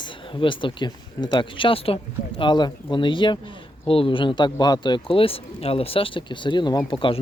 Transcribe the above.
Виставки не так часто, але вони є. Голубів вже не так багато, як колись, але все ж таки все рівно вам покажу.